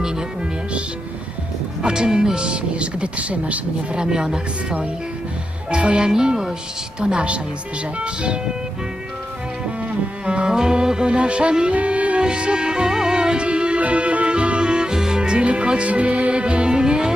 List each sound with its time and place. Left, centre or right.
0.0 s speech: right
1.8 s speech: right
3.9 s music: right
5.7 s speech: right
6.1 s music: right
7.2 s music: right
7.9 s speech: right
9.6 s music: right
12.2 s music: right
14.9 s music: centre
15.2 s music: right
15.9 s music: right
16.3 s music: right
16.7 s music: right